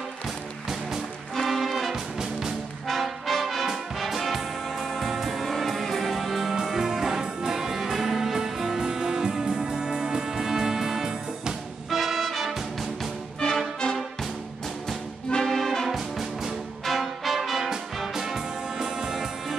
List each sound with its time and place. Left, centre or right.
1.3 s music: centre
2.9 s brass instrument: centre
4.1 s music: centre
13.4 s music: left
15.3 s brass instrument: centre
15.9 s music: centre